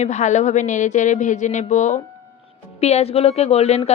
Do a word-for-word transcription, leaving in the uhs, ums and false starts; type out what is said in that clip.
ভালোভাবে নেড়ে চেড়ে ভেজে নেব। পেঁয়াজগুলোকে গোল্ডেন।